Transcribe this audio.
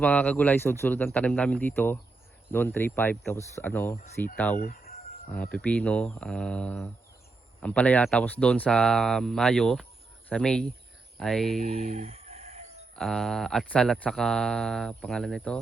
Mga kagulay, sunod-sunod ang tanim namin dito. Doon 3-5, tapos ano, sitaw, pipino, ampalaya, tapos doon sa Mayo, sa May ay atsal at saka pangalan nito.